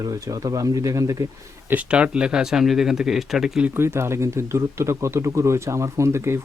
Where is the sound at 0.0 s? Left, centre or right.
Right.